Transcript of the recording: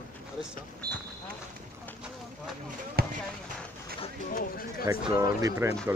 Ecco, riprendo.